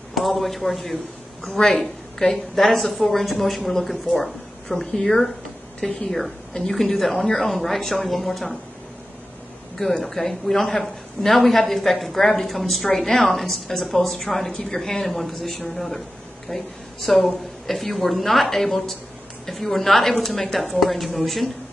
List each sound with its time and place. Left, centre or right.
0.1 s speech: centre
9.8 s speech: centre